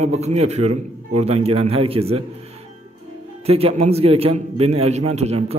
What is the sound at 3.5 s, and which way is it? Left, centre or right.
A man's voice, right.